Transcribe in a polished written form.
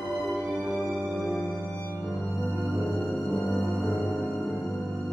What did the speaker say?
(no speech)